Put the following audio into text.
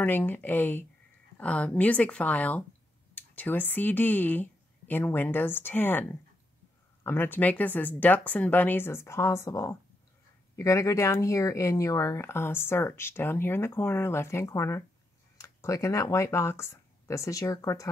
Turning a music file to a CD in Windows 10. I'm going to make this as ducks and bunnies as possible. You're going to go down here in your search, down here in the corner, left-hand corner, click in that white box. This is your